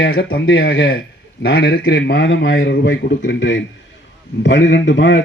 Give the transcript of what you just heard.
தந்தையாக நான் இருக்கிறேன். மாதம் 1000 ரூபாய் கொடுக்கின்றேன். 12 மாத.